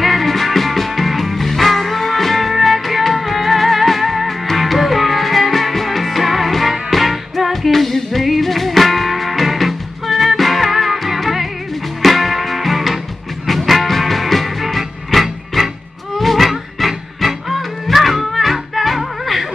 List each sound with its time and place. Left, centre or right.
0.0 s music: centre